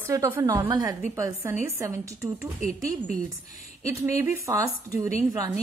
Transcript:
Rate of a normal healthy person is 72 to 80 beats. It may be fast during running.